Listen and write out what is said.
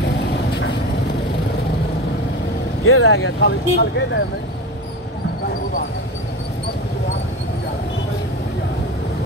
ये रह गया कल के टाइम में।